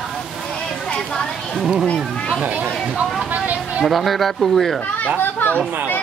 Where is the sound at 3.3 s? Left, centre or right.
Right.